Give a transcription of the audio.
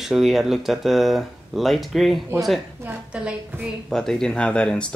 Initially, I looked at the light gray, was it? Yeah, the light gray. But they didn't have that in stock.